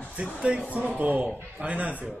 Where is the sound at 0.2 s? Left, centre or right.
Right.